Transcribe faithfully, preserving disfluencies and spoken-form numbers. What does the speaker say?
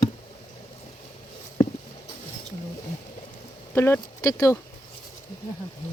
ปลดจักตัว